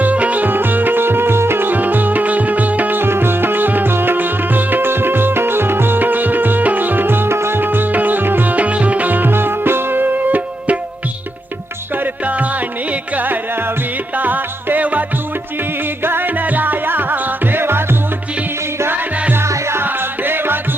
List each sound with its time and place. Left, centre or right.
0.0 s music: right
12.2 s music: right
16.0 s music: right
19.5 s music: right
19.8 s music: right